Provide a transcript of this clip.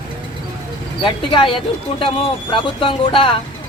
గట్టిగా ఎదుర్కొంటాము. ప్రభుత్వం కూడా.